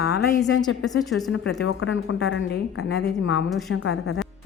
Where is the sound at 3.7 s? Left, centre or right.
Left.